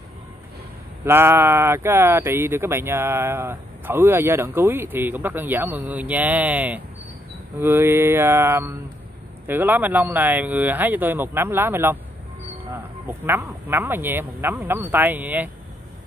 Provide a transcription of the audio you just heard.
Là cái trị được cái bệnh phổi giai đoạn cuối thì cũng rất đơn giản mọi người nha. Người từ cái lá melon này, người hái cho tôi một nắm lá melon, một nắm mà nhẹ, một nắm tay nhẹ.